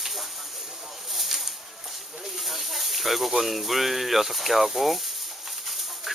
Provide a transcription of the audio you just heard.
결국은 물 6개 하고.